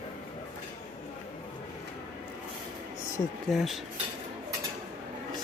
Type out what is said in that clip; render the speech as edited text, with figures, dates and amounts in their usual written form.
Setler.